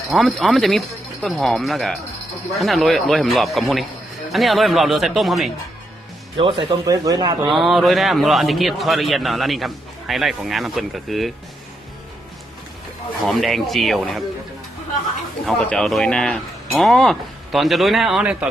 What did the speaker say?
อ๋อมันจะมีต้นหอมแล้วก็ อันนั้นโรยโรยหอมหลอบกับพวกนี้ อันนี้เอาโรยหอมหลอบหรือใส่ต้มครับนี่ เดี๋ยวใส่ต้มตัวโรยหน้าตัว อ๋อโรยหน้าหมูเราอันนี้ทอดละเอียดเนาะแล้วนี่ครับไฮไลท์ของงานของเปิ้นก็คือ หอมแดงเจียวนะครับ เขาก็จะเอาโรยหน้าอ๋อตอนจะโรยหน้าอ๋อเนี่ยตอน